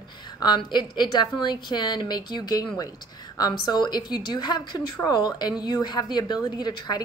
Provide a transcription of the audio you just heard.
It definitely can make you gain weight. So if you do have control and you have the ability to try to